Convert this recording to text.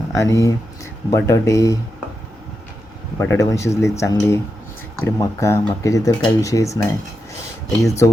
आणि बटाटे, बटाटे पण शिजले चांगले. इकडे मका, मक्याचे तर काही विषयच नाही, त्याची चव.